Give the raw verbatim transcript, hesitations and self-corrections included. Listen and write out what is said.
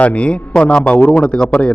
நீ இப்போ நாம உருவனத்துக்கு அப்புறம்.